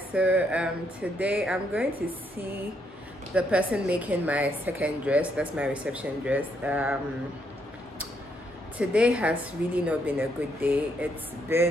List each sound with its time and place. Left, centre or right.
0.1 s a woman's voice: centre
3.3 s a woman's voice: centre
8.7 s a woman's voice: centre